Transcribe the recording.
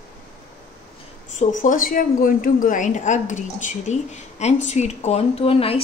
So first we are going to grind our green chili and sweet corn to a nice